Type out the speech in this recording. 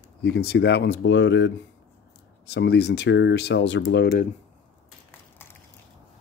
You can see that one's bloated. Some of these interior cells are bloated.